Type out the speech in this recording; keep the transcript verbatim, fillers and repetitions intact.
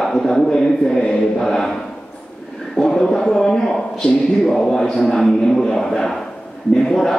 Eta gure herentzia ere bada. Kontautakoa baino sentiduagoa izan da memoria bat da. Denbora.